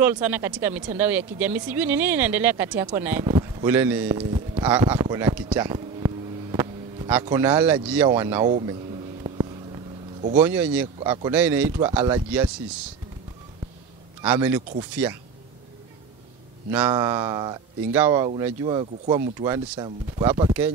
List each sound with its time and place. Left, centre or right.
0.0 s speech: centre
4.2 s a sound: centre
8.1 s speech: centre
10.3 s speech: centre
14.2 s speech: centre
16.7 s speech: centre